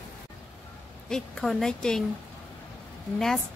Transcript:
It's connecting. Next.